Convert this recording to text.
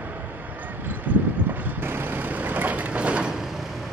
(no speech)